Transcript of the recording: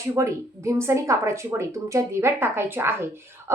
वडी, भीमसनी कापडाची वडी तुमच्या दिव्यात टाकायची आहे.